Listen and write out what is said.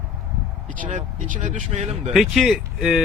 İçine düşmeyelim de. Peki.